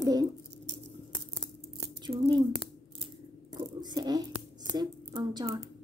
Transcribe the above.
Đến chúng mình cũng sẽ xếp vòng tròn.